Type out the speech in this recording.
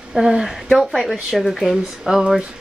Don't fight with sugar canes or